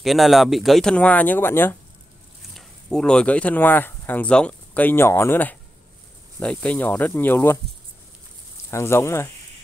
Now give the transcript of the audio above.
Cái này là bị gãy thân hoa nhé các bạn nhé. U lồi gãy thân hoa, hàng giống, cây nhỏ nữa này. Đấy, cây nhỏ rất nhiều luôn. Hàng giống này.